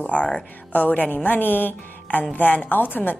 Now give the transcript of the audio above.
Are owed any money, and then ultimately.